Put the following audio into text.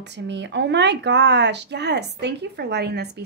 To me. Oh my gosh. Yes. Thank you for letting this be.